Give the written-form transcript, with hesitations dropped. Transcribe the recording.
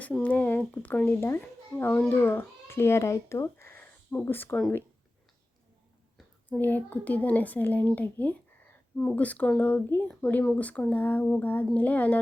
ಸುಮ್ಮನೆ ಕೂತ್ಕೊಂಡಿದ್ದ, ಅವನದು ಕ್ಲಿಯರ್ ಆಯಿತು, ಮುಗಿಸ್ಕೊಂಡ್ವಿ. ನೋಡಿ ಹೇಗೆ ಕೂತಿದ್ದಾನೆ ಸೈಲೆಂಟಾಗಿ. ಮುಗಿಸ್ಕೊಂಡು ಹೋಗಿ ಮುಡಿ ಮುಗಿಸ್ಕೊಂಡು ಹೋಗಾದ್ಮೇಲೆ.